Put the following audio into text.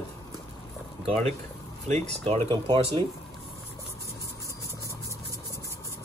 Garlic flakes, garlic and parsley.